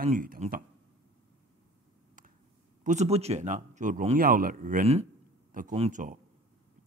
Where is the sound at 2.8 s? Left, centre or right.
Right.